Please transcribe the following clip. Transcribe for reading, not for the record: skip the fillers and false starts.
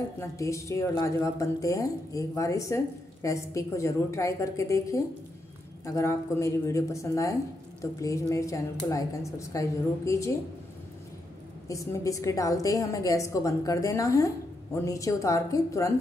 इतना टेस्टी और लाजवाब बनते हैं। एक बार इस रेसिपी को ज़रूर ट्राई करके देखिए। अगर आपको मेरी वीडियो पसंद आए तो प्लीज़ मेरे चैनल को like and subscribe ज़रूर कीजिए। इसमें बिस्किट डालते ही हमें गैस को बंद कर देना है और नीचे उतार के तुरंत।